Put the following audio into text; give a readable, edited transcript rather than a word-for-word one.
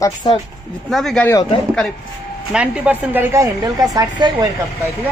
अक्सर जितना भी गाड़ी होता है करीब 90% गाड़ी का हैंडल का साइड से वायर कटता है, ठीक है।